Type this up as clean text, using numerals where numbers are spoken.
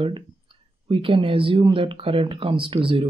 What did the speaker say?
We can assume that current comes to zero.